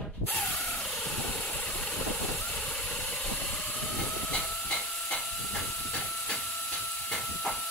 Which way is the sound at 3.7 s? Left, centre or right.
Centre.